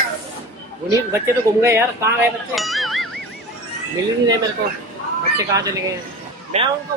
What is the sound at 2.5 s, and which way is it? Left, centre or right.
Music, centre.